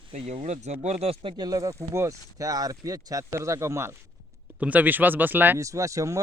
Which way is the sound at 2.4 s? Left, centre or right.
Right.